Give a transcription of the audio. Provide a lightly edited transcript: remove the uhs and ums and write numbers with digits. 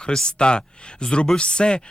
Христа. Зроби все,